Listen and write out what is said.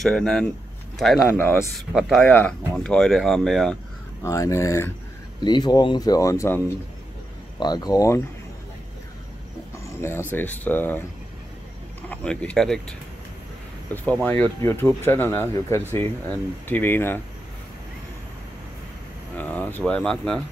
Schönen Thailand aus Pattaya, und heute haben wir eine Lieferung für unseren Balkon. Das ist wirklich fertig. Das ist for my YouTube channel, ne? You can see in TV, ne? Ja, สวยมาก ne?